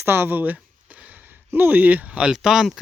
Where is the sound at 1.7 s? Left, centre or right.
Right.